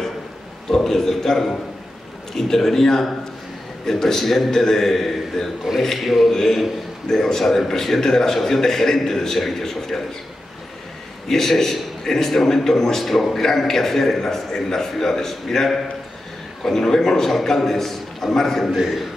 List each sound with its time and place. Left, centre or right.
0.7 s a man's voice: centre
5.9 s speech: centre
7.1 s a man's voice: centre
11.2 s a man's voice: centre